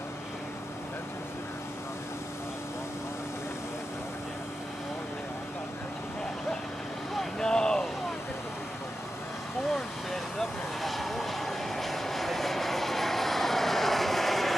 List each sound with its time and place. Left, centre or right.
7.2 s vehicle: centre
9.7 s vehicle: centre